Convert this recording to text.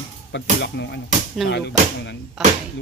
Pagtulak ng ano, Ng lupa. Ng Okay.